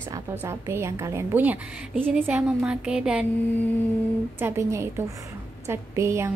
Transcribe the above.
Atau cabai yang kalian punya. Di sini saya memakai dan cabainya itu cabai yang